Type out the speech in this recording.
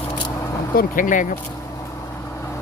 ลำต้นแข็งแรงครับ